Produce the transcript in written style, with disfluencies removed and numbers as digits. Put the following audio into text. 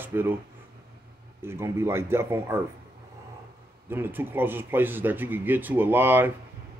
Hospital is gonna be like death on earth. Them the two closest places that you could get to alive.